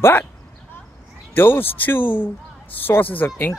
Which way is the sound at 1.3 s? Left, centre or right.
Left.